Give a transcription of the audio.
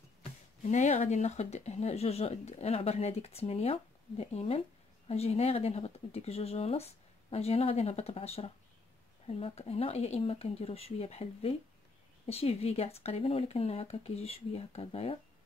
هنايا غادي ناخذ هنا جوج، نعبر هنا ديك 8 دائما، غنجي هنايا غادي نهبط ديك 2.5، غنجي هنا غادي نهبط ب10 بحال ما هنا. يا اما كنديرو شوية بحال V، ماشي V كاع تقريبا، ولكن هكا كيجي شوية هكا داير.